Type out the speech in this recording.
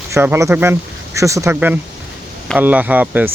সবাই ভালো থাকবেন, সুস্থ থাকবেন। আল্লাহ হাফেজ।